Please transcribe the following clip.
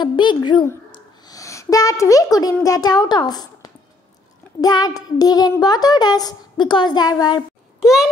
A big room that we couldn't get out of. That didn't bother us because there were plenty.